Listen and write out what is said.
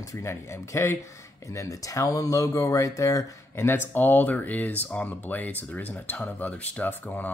M390 MK, and then the Talon logo right there. And that's all there is on the blade, so there isn't a ton of other stuff going on.